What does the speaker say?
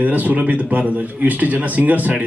ಸುರಭಿ ಭಾರದ್ವಾಜ್, ಇಷ್ಟು ಜನ ಸಿಂಗರ್ಸ್.